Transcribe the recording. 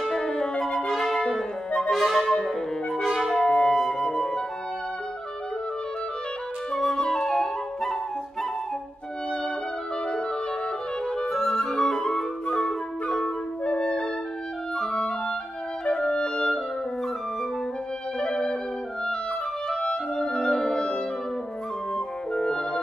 (no speech)